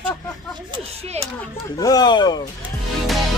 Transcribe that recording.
Ma sei scemo? No!